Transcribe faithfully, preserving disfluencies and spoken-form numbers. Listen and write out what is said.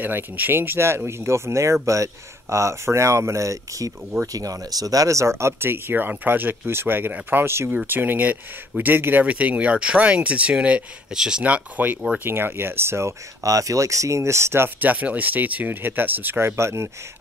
And I can change that and we can go from there, but uh, for now I'm gonna keep working on it. So that is our update here on Project Boostwagon. I promised you we were tuning it. We did get everything. We are trying to tune it. It's just not quite working out yet. So uh, if you like seeing this stuff, definitely stay tuned. Hit that subscribe button.